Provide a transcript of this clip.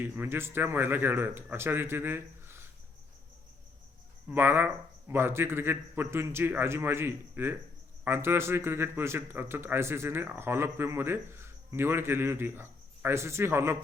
म्हणजेच त्या महिला खेळाडू आहेत. अशा रीतीने 12 भारतीय क्रिकेटपटूंची आजी माजी हे आंतरराष्ट्रीय क्रिकेट परिषद अर्थात ICCने हॉल ऑफ फेममध्ये निवड केलेली होती. ICC hall of.